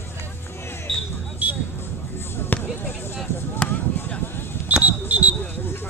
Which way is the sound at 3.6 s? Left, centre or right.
Centre.